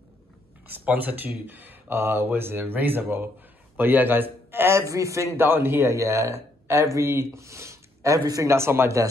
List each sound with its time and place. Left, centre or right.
0.7 s a man's voice: right
5.4 s speech: right
5.9 s speech: right
8.5 s a man's voice: right